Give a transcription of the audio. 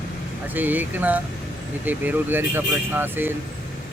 असे एक ना इथे बेरोजगारीचा प्रश्न असेल.